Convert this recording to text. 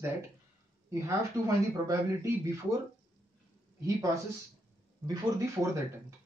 That you have to find the probability before he passes, before the fourth attempt.